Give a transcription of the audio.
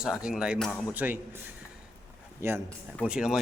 Sa aking live, mga kabutsoy. Yan. Kung sino man.